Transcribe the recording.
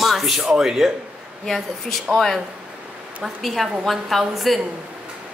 Fish oil, yeah? Yes, fish oil. Must be have a 1,000.